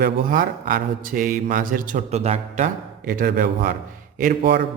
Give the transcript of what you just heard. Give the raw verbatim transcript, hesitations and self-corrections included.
ব্যবহার, আর হচ্ছে এই মাঝের ছোট্ট দাগটা, এটার ব্যবহার। এরপর।